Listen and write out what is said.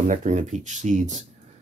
Nectarine and peach seeds.